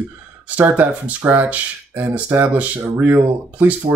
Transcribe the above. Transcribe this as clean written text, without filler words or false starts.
start that from scratch and establish a real police force.